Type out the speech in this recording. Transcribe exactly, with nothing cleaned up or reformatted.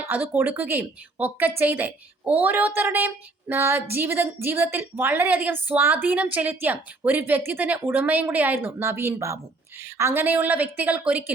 അത് കൊടുക്കുകയും ഒക്കെ ചെയ്ത് ഓരോരുത്തരുടെയും ജീവിത ജീവിതത്തിൽ വളരെയധികം സ്വാധീനം ചെലുത്തിയ ഒരു വ്യക്തിത്വത്തിന് ഉടമയും കൂടിയായിരുന്നു നവീൻ ബാബു. അങ്ങനെയുള്ള വ്യക്തികൾക്കൊരിക്കലും.